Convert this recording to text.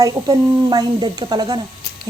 Open-minded ka talaga na.